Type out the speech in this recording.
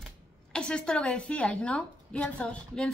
Es esto lo que decíais, ¿no? Lienzos, lienzos.